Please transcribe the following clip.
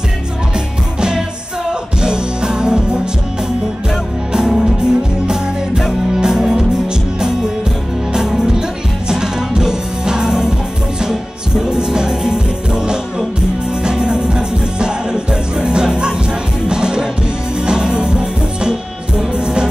Sits on it, broke ass soul. No, I don't want your number. No, I don't wanna give you money. No, I don't wanna meet you nowhere. No, I don't want none of your time. No, I don't want no scrub. Scrub is a guy that can't get no love from me. Hanging out the passenger side of his best friend's ride, trying to holler at me. I don't want no scrub. Scrub is a guy.